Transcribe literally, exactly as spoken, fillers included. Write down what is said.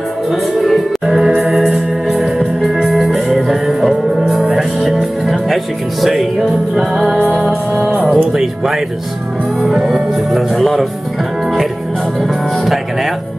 As you can see, all these wavers, there's a lot of head taken out.